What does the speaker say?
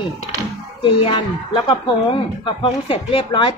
เจียนแล้วก็พงพอพงเสร็จเรียบร้อย